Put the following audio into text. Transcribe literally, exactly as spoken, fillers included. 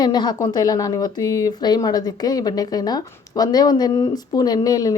ಎಣ್ಣೆ ಹಾಕ್ಕೊತ ಇಲ್ಲ ನಾನಿವತ್ತು ಈ ಫ್ರೈ ಮಾಡೋದಕ್ಕೆ. ಈ ಬೆಂಡೆಕಾಯಿನ ಒಂದೇ ಒಂದು ಎಣ್ಣೆ ಸ್ಪೂನ್ ಎಣ್ಣೆಯಲ್ಲಿ.